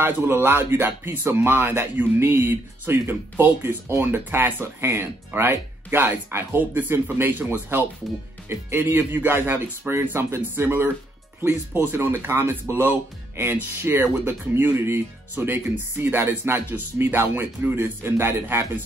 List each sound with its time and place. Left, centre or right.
0.0 s speech: right